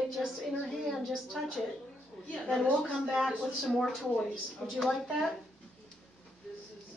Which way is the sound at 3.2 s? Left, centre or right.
Centre.